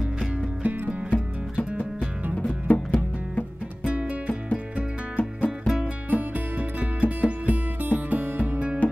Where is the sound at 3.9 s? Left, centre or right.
Right.